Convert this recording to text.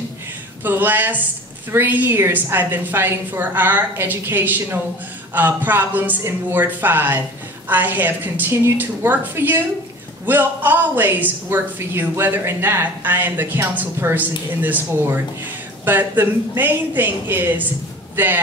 For the last 3 years, I've been fighting for our educational problems in Ward 5. I have continued to work for you, will always work for you, whether or not I am the council person in this ward. But the main thing is that